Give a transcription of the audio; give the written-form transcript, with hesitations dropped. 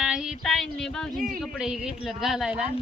ही ताईंनी भाऊजींचे कपडे घेतलेत घालायला.